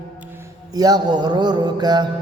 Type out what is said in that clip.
ইয়াগরুরুকা।